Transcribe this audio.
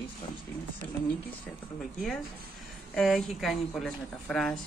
Πανεπιστήμιο Θεσσαλονίκης, Θεατρολογίας. Έχει κάνει πολλές μεταφράσεις.